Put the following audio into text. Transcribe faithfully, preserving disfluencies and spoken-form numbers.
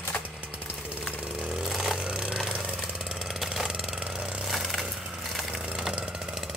(no speech)